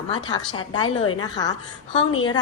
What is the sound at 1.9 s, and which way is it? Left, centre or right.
Speech, left.